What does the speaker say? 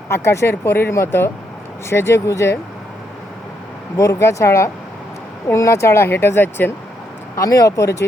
আকাশের পরীর মতো সেজে গুজে বোরকা ছাড়া ওড়না ছাড়া হেঁটে যাচ্ছেন। আমি অপরিচিত।